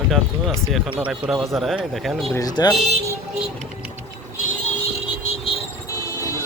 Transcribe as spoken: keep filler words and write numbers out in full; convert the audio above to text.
আছি এখন রায়পুরা বাজারে। দেখেন ব্রিজটা।